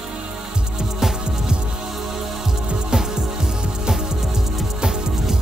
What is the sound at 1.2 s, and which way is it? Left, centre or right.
Music, right.